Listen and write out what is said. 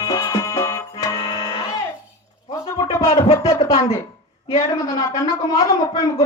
పొద్దు పుట్టిపాడు పొద్దెక్కుతాంది. 7 మంది నా కన్న కుమారులు 33.